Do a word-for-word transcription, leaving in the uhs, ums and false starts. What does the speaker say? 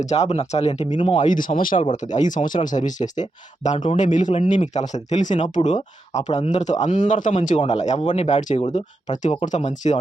Job నచ్చాలి అంటే minimum ఐదు సంవత్సరాలు పడుతుంది. ఐదు సంవత్సరాలు సర్వీస్ చేస్తే దాంట్లో ఉండే మెలకువలన్నీ మీకు తెలుస్తుంది. తెలిసినప్పుడు అప్పుడు అందరితో అందరితో మంచిగా ఉండాలి, ఎవరిని బ్యాడ్ చేయకూడదు, ప్రతి ఒక్కరితో మంచిగా.